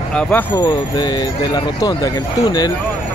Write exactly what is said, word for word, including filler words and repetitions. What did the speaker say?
Abajo de, de la rotonda, en el túnel,